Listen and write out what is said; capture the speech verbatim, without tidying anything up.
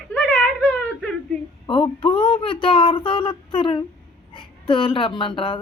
మా డాడీ తోలుతుంది. అబ్బో, మీ దారి తోలుస్తారు. తోలు రమ్మని రాదు.